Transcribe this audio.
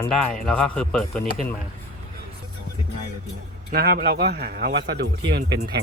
ได้เราก็คือเปิดตัวนี้ขึ้นมา ติดง่ายเลยทีนี้ นะครับ เราก็หาวัสดุที่มันเป็นแท่ง